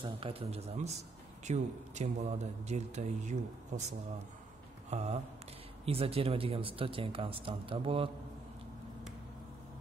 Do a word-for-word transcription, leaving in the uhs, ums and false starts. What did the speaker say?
Қайтадан жазамыз. Q тең болады дельта U қосылған А. Изотерма дегеніміз Т тең константа болады.